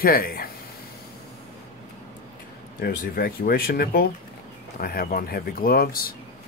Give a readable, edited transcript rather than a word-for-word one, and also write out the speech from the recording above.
Okay, there's the evacuation nipple. I have on heavy gloves.